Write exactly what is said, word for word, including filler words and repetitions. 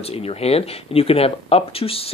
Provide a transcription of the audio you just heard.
In your hand, and you can have up to